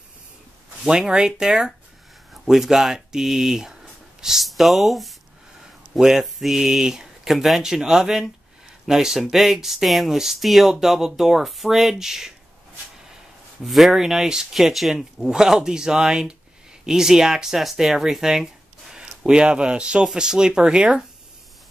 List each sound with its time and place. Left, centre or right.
0.8 s speech: centre
5.9 s speech: centre
13.7 s speech: centre